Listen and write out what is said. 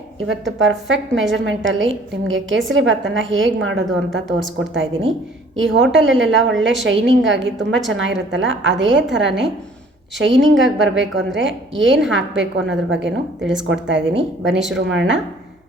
ಇವತ್ತು ಪರ್ಫೆಕ್ಟ್ ಮೆಜರ್ಮೆಂಟಲ್ಲಿ ನಿಮಗೆ ಕೇಸರಿ ಭಾತನ್ನು ಹೇಗೆ ಮಾಡೋದು ಅಂತ ತೋರಿಸ್ಕೊಡ್ತಾ ಇದ್ದೀನಿ. ಈ ಹೋಟೆಲಲ್ಲೆಲ್ಲ ಒಳ್ಳೆ ಶೈನಿಂಗ್ ಆಗಿ ತುಂಬ ಚೆನ್ನಾಗಿರುತ್ತಲ್ಲ, ಅದೇ ಥರನೇ ಶೈನಿಂಗಾಗಿ ಬರಬೇಕು ಅಂದರೆ ಏನು ಹಾಕಬೇಕು ಅನ್ನೋದ್ರ ಬಗ್ಗೆನೂ ತಿಳಿಸ್ಕೊಡ್ತಾ ಇದ್ದೀನಿ. ಬನ್ನಿ ಶುರು ಮಾಡೋಣ.